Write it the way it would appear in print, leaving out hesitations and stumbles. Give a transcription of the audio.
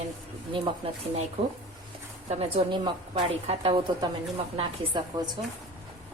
નિમક નથી નાખ્યું. તમે જો નિમક વાળી ખાતા હો તો તમે નિમક નાખી શકો છો.